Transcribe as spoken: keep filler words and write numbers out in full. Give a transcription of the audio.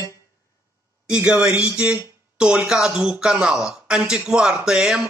И говорите только о двух каналах. Антиквар Т М.